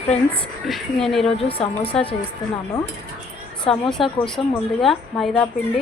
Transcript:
Friends, నేను ఈరోజు సమోసా చేస్తున్నాను. సమోసా కోసం ముందుగా మైదా పిండి.